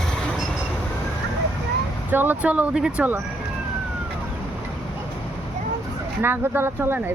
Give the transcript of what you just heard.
চলো চলো ওদিকে চলো, নাগরদোলা চলে না।